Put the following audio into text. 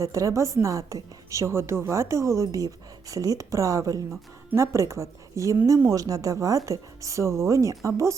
Треба знати, що годувати голубів слід правильно. Наприклад, їм не можна давати солоні або